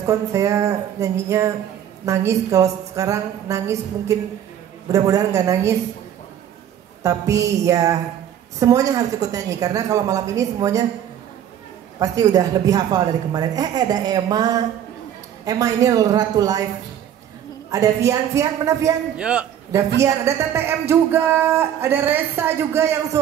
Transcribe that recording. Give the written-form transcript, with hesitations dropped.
Kon saya nyanyinya nangis, kalau sekarang nangis mungkin mudah-mudahan nggak nangis. Tapi ya semuanya harus ikut nyanyi karena kalau malam ini semuanya pasti udah lebih hafal dari kemarin. Ada Emma. Emma ini Ratu Live. Ada Vian, Vian mana Vian? Yuk. Ada Vian, ada TTM juga, ada Reza juga yang